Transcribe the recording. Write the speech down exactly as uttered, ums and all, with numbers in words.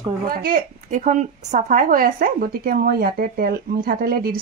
কৰিব। এইখন চাফাই হৈ আছে, গতিকে মই ইয়াতে তেল, মিঠাতেলে দি দিছোঁ।